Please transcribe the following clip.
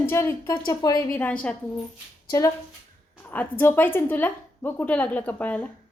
चल, इतका चपळ आहे विरांशा तू. चलो, आता झोपायचं ना तुला? बघ कुठं लागलं कपाळाला.